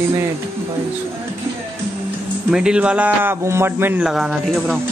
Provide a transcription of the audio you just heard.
Minute middle वाला bombardment लगाना, ठीक है ब्रो।